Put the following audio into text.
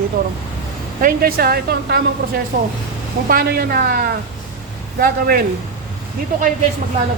Ayun guys, ito ang tamang proseso kung paano yan na gagawin. Dito kayo guys maglalagay.